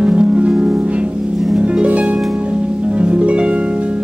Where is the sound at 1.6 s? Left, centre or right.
Right.